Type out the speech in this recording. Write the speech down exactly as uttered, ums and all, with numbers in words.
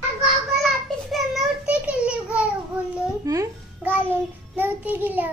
Goggle ऑफिसला नव्हते गेले घालून घालून नव्हते गेले.